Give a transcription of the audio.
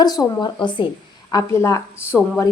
सोमवार असेल आपल्याला सोमवारी.